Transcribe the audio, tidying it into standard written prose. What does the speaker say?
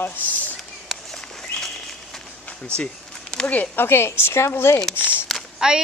Let me see. Look at okay, scrambled eggs. Are you?